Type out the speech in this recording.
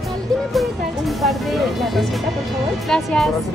¿Sí me puede dar un par de la rosita, por favor? Gracias.